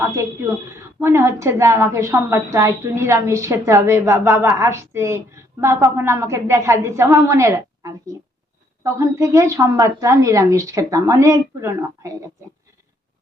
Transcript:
আমাকে একটু মনে হচ্ছে যে আমাকে সোমবারটা একটু নিরামিষ খেতে হবে, বা বাবা আসছে বা কখন আমাকে দেখা দিচ্ছে আমার মনের আর কি। তখন থেকে সোমবারটা নিরামিষ খেতাম, অনেক পুরনো হয়ে গেছে।